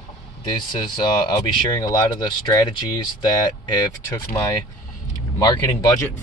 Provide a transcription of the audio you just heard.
This is I'll be sharing a lot of the strategies that have took my marketing budget